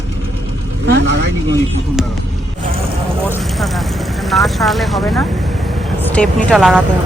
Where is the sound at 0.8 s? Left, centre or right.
Right.